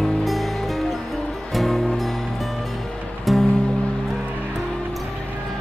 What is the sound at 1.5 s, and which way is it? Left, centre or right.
Music, centre.